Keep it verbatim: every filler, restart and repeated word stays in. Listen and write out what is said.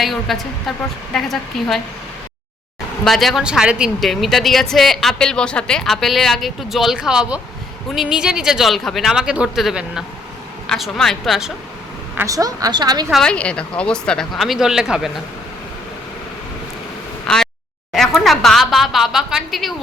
ওর কাছে, তারপর দেখা যাক কি হয়। বাজে এখন সাড়ে তিনটে। মিতাদি গেছে আপেল বসাতে। আপেলের আগে একটু জল খাওয়াবো। উনি নিজে নিজে জল খাবেন, আমাকে ধরতে দেবেন না। আসো মা, একটু আসো, আসো আসো, আমি খাওয়াই। এ দেখো অবস্থা দেখো, আমি ধরলে খাবে না। আর এখন না বাবা বাবা কন্টিনিউ।